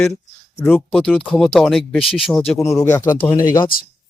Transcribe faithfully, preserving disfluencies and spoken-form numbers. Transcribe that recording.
রোগ প্রতিরোধ ক্ষমতা অনেক বেশি, সহজে কোনো রোগে আক্রান্ত হয় না এই গাছ।